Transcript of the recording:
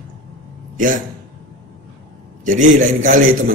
Ya. Jadi lain kali teman.